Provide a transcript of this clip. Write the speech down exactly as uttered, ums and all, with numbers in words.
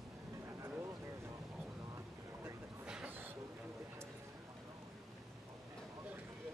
The Loyola Marymount is not great. So good.